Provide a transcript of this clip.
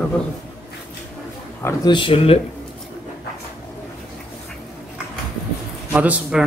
அடுத்தது shell mothers.